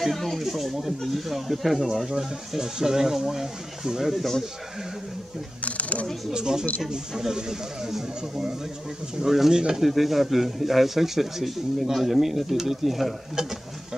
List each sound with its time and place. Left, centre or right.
0.0 s speech: centre
5.6 s speech: left
6.3 s speech: right
9.5 s speech: right
9.8 s speech: centre